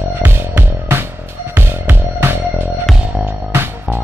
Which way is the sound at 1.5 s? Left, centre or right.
Right.